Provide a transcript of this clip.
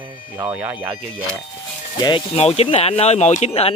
Rồi đó, vợ kêu về. Về mồi chín rồi anh ơi, mồi chín rồi anh.